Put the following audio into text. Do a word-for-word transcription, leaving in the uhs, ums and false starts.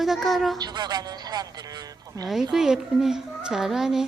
여기다 깔어. 죽어가는 사람들을 보면서 아이고, 예쁘네. 잘하네.